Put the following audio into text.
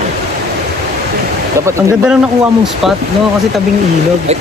Dapat Ang ganda lang nakuha mong spot, no? Kasi tabing ilog. Ay,